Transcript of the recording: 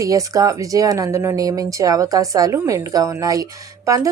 సీఎస్గా విజయానంద్ను నియమించే అవకాశాలు మెండుగా ఉన్నాయి.